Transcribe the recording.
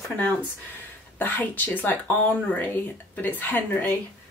Pronounce the H's like Henri, but it's Henri.